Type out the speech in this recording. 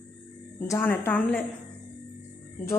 জানে টানলে।